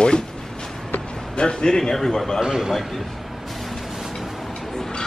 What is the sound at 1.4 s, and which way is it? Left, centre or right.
Speech, left.